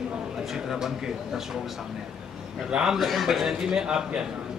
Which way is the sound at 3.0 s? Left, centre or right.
Centre.